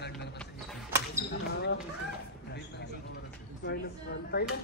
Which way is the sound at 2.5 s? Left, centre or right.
Left.